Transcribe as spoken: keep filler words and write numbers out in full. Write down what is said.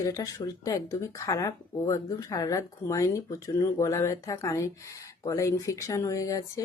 ছেলেটার শরীরটা একদমই খারাপ, ও একদম সারা রাত ঘুমায়নি, প্রচণ্ড গলা ব্যথা, কানে গলা ইনফেকশান হয়ে গেছে।